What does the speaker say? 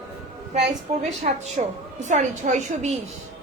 Price পড়বে 700, sorry, 620।